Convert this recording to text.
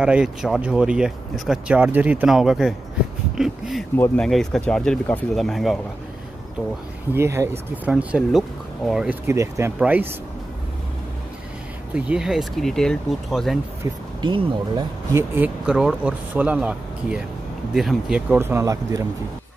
ये चार्ज हो रही है। इसका चार्जर ही इतना होगा कि बहुत महंगा, इसका चार्जर भी काफ़ी ज़्यादा महंगा होगा। तो ये है इसकी फ्रंट से लुक और इसकी देखते हैं प्राइस। तो ये है इसकी डिटेल, 2015 मॉडल है। ये 1 करोड़ और 16 लाख की है दिरहम की, 1 करोड़ 16 लाख दिरहम की।